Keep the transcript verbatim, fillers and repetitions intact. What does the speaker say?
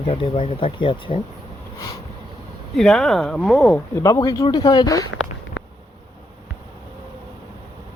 দিয়ে বাইরে তাকিয়ে আছে। ইরা আম্মু, বাবুকে একটু রুটি খাওয়াই দাও।